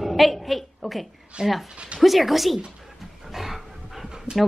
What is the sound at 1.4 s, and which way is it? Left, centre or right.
Speech, centre.